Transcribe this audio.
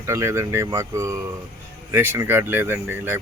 లేదండి, మాకు ration card లేదండి.